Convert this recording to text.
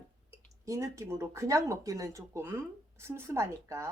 이 느낌으로 그냥 먹기는 조금 슴슴하니까.